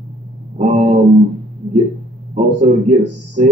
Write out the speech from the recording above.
Also to get a sense.